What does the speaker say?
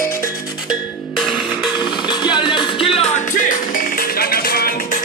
The girl them skill.